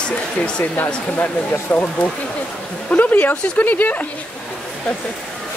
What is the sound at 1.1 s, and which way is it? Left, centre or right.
Speech, left.